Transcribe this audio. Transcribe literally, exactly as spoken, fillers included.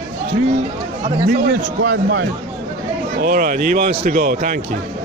Three million square mile. All right, he wants to go. Thank you.